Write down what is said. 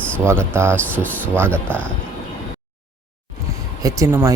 ಸ್ವಾಗತ ಸುಸ್ವಾಗತ. ಹೆಚ್ಚಿನ ಮಾಹಿತಿ.